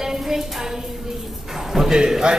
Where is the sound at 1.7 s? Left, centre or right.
Centre.